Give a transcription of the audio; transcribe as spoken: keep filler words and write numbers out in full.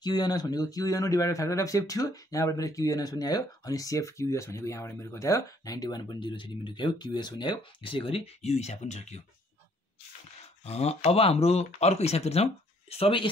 QNS भनेको Q N O divided factor of safety हो। यहाँबाट मेरो क्युएनएस पनि आयो। अनि सेफ क्युएस भनेको यहाँबाट मेरो कति आयो? Ninety one point zero three मेरो के आयो? क्युएस पनि आयो। यसै गरी यो हिसाब पनि सकियो। अब हाम्रो अर्को हिसाबतिर जाउँ। सबै।